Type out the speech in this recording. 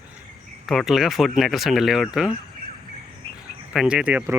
టోటల్గా 14 ఎకర్స్ అండి layout. Panchayat approved.